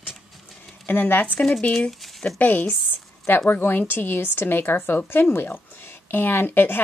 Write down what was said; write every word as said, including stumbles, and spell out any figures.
And then that's gonna be the base that we're going to use to make our faux pinwheel. And it has